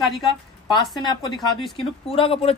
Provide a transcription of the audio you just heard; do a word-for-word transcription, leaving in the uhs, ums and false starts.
का पास से मैं आपको दिखा दूं इसकी लुक, पूरा का पूरा।